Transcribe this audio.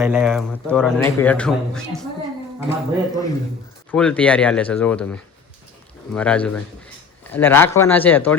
તોરણ નાખ્યું હેઠું. ફૂલ તૈયારી હાલે છે, જોવો તમે. રાજુભાઈ એટલે રાખવાના છે તોડી.